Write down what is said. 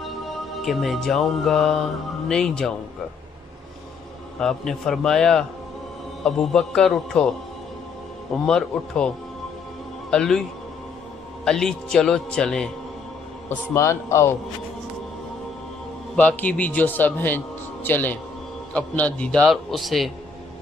कि मैं जाऊंगा नहीं जाऊंगा। आपने फरमाया, अबू बकर उठो, उमर उठो, अली अली चलो चलें, उस्मान आओ, बाकी भी जो सब हैं चलें, अपना दीदार उसे।